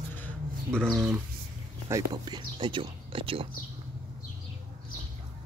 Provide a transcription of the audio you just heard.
But, hey puppy, hey Joe, hey Joe.